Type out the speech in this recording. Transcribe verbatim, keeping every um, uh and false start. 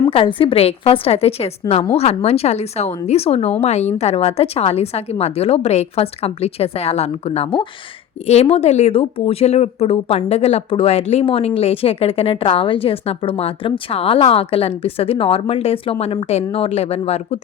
కలిసి బ్రేక్ఫాస్ట్ అయితే చేస్తున్నాము. హనుమాన్ చాలీసా ఉంది. సో నోము అయిన తర్వాత చాలీసాకి మధ్యలో బ్రేక్ఫాస్ట్ కంప్లీట్ చేసేయాలనుకున్నాము. ఏమో తెలీదు, పూజలప్పుడు, పండగలప్పుడు, ఎర్లీ మార్నింగ్ లేచి ఎక్కడికైనా ట్రావెల్ చేసినప్పుడు మాత్రం చాలా ఆకలి అనిపిస్తుంది. నార్మల్ డేస్లో మనం ten or eleven వరకు.